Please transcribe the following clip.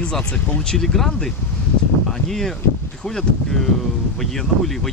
Организациях получили гранты, они приходят к военному или